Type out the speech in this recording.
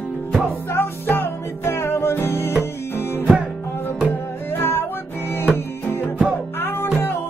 So show me family, all the blood that I would be. I don't know.